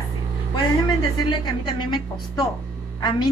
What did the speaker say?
Pues déjenme decirle que a mí también me costó. A mí.